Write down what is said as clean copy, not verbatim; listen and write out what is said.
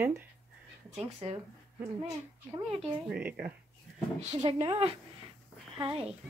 I think so. Come here. Come here, dearie. There you go. She's like, no. Hi.